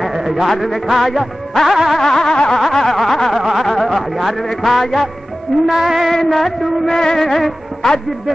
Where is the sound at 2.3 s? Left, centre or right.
Left.